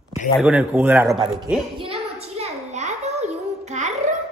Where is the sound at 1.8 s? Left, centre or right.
Right.